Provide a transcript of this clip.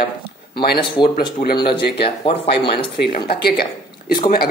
Minus 4 plus 2 lambda j cap और 5 minus 3 lambda k cap. इसको मैं